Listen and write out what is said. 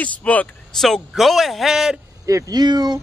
Facebook. So go ahead if you